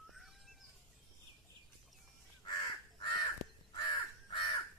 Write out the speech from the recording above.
(no speech)